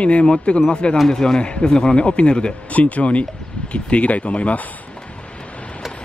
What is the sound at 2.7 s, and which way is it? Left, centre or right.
Speech, left.